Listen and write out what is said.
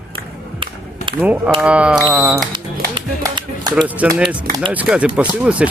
Ну, а Тростянець, навіть сказати, посилився.